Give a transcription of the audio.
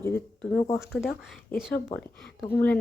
যদি তুমিও কষ্ট দাও, এসব বলে। তখন বলে।